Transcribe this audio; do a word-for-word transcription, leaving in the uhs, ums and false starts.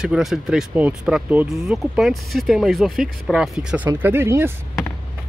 Segurança de três pontos para todos os ocupantes, sistema Isofix para fixação de cadeirinhas.